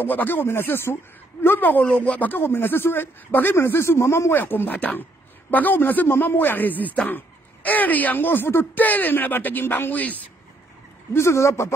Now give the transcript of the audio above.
Bake komenacer su lobi, bakolongwa, bake komenacer su, bake menacer su mama moko ya combattant, bake komenacer mama moko ya résistant. Ere yango faut totelemela bato ya kimbanguisi. Biso toza papa.